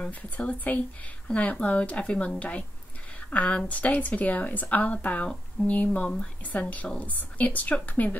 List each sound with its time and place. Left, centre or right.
0.1 s speech: left